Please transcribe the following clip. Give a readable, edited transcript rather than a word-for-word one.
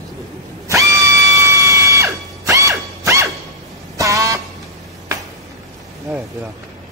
哎，对了。